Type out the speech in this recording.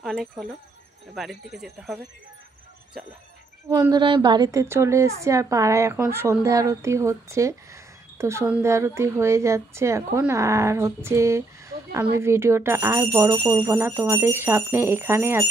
অনেক হলো, বাড়ির দিকে যেতে হবে, চলো। বন্ধুরা, আমি বাড়িতে চলে এসেছি, আর পাড়ায় এখন সন্ধ্যা আরতি হচ্ছে, তো সন্ধ্যা আরতি হয়ে যাচ্ছে এখন। আর হচ্ছে আমি ভিডিওটা আর বড় করব না, তোমাদের সামনে এখানে।